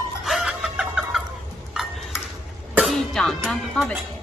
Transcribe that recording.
じいちゃん、ちゃんと食べて。